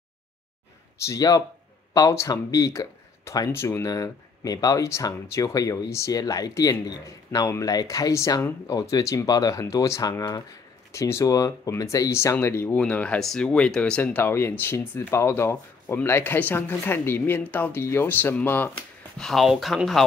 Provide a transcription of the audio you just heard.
只要包场 Big 团主呢，每包一场就会有一些来电礼。那我们来开箱哦，最近包了很多场啊，听说我们这一箱的礼物呢，还是魏德圣导演亲自包的哦。我们来开箱看看里面到底有什么好康好。